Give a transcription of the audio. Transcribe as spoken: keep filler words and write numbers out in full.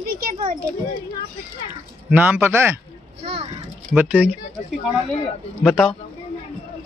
के पौधे। नाम पता है? हाँ। बताइए, बताओ।